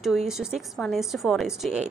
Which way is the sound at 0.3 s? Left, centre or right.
Centre.